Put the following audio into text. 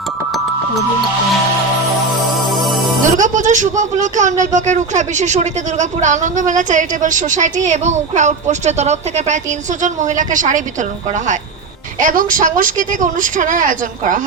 দুর্গাপুজোর শুভ উপলক্ষে অন্ডাল ব্লকের উখড়া বিশেশ্বরীতে দুর্গাপুর আনন্দমেলা চ্যারিটেবল সোসাইটি এবং উখড়া আউটপোস্টের তরফ থেকে প্রায় 300 জন মহিলাকে শাড়ি বিতরণ করা হয় এবং সাংস্কৃতিক অনুষ্ঠানের আয়োজন করা হয়।